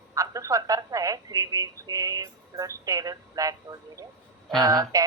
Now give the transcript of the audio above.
आमचं स्वतःच आहे, 3 BHK plus terrace flat वगैरे. हां, हां. त्या.